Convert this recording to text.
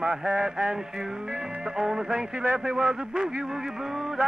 My hat and shoes. The only thing she left me was a boogie woogie blues.